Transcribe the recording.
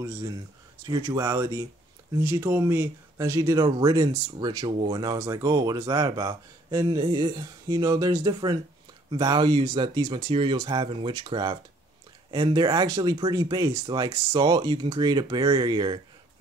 And spirituality. And she told me that she did a riddance ritual, and I was like, oh, what is that about? And, you know, there's different values that these materials have in witchcraft. And they're actually pretty based. Like salt, you can create a barrier.